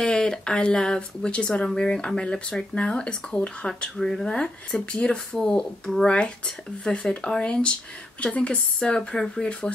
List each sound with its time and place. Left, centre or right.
0.0 s speech: centre